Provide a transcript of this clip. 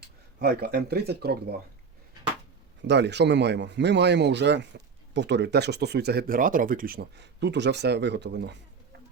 Гайка М30, крок 2. Далі, що ми маємо? Ми маємо вже, повторюю, те, що стосується генератора, виключно, тут вже все виготовлено.